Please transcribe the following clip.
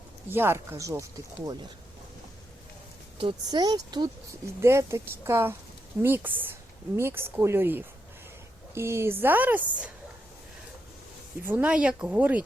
Ярко-жовтий колір. То це тут йде така мікс кольорів. І зараз вона як горить.